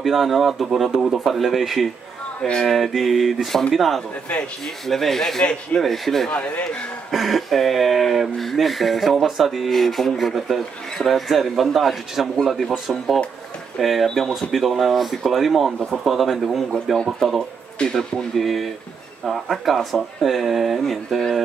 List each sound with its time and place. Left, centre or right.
0.0 s speech: centre
5.4 s speech: left
5.8 s speech: centre
6.3 s speech: left
7.1 s speech: centre
17.4 s speech: left
18.3 s speech: centre